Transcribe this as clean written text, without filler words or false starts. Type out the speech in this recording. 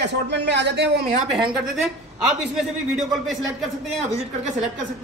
Assortment में आ जाते हैं, वो हम यहाँ पे हैंग कर देते हैं। आप इसमें से भी वीडियो कॉल पे सिलेक्ट कर सकते हैं या विजिट करके सिलेक्ट कर सकते हैं।